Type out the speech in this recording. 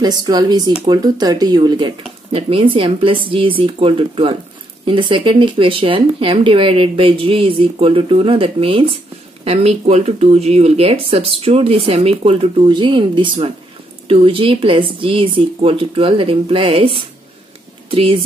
Plus 12 is equal to 30 you will get. That means m plus g is equal to 12. In the second equation, m divided by g is equal to 2. No, that means m equal to 2g you will get. Substitute this m equal to 2g in this one. 2g plus g is equal to 12. That implies 3